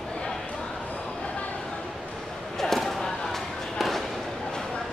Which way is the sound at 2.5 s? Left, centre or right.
Centre.